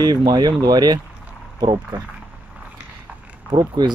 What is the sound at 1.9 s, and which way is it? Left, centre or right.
Speech, right.